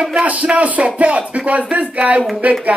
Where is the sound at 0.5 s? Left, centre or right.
Right.